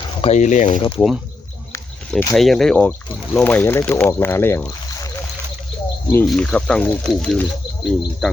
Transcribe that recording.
ไผ่แล้งครับผม ไม้ไผ่ยังได้ออก หน่อไม้ยังได้จะออกหน้าแล้ง นี่อีกครับ ตั้งลูกกูกอยู่นี่ นี่ตั้ง